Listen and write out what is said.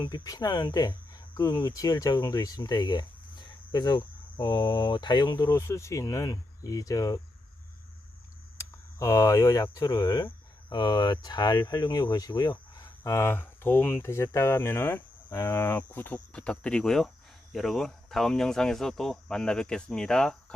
피나는데 그 지혈작용도 있습니다, 이게. 그래서 다용도로 쓸 수 있는 요 약초를 잘 활용해 보시고요. 도움 되셨다 하면은 구독 부탁드리고요. 여러분, 다음 영상에서 또 만나 뵙겠습니다.